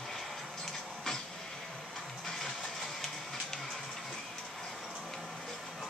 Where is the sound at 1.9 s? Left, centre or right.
Centre.